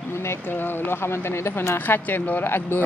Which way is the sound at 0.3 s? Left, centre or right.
Left.